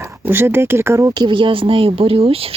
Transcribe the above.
Вже декілька років я з нею борюсь.